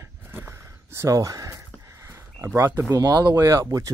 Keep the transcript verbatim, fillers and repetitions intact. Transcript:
So I brought the boom all the way up, which